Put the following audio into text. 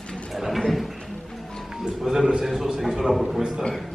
Adelante. Después del receso se hizo la propuesta.